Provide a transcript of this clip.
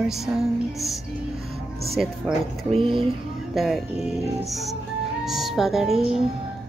Persons. Set for 3. There is spaghetti.